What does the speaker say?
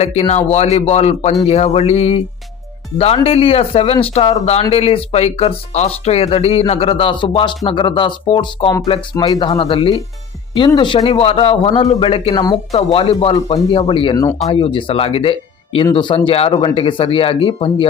ಬೆಳಕಿನ ವಾಲಿಬಾಲ್ ಪಂದ್ಯಾವಳಿ. ದಾಂಡೇಲಿಯ seven star Dandeli spikers ಆಶ್ರಯದಡಿ ನಗರದ ಸುಭಾಷ್ ನಗರದ ಸ್ಪೋರ್ಟ್ಸ್ ಕಾಂಪ್ಲೆಕ್ಸ್ ಮೈದಾನದಲ್ಲಿ ಇಂದು ಶನಿವಾರ ಹೊನಲು ಬೆಳಕಿನ ಮುಕ್ತ ವಾಲಿಬಾಲ್ ಪಂದ್ಯಾವಳಿಯನ್ನು ಆಯೋಜಿಸಲಾಗಿದೆ. ಇಂದು ಸಂಜೆ 6 ಗಂಟೆಗೆ ಸರಿಯಾಗಿ ಪಂದ್ಯ.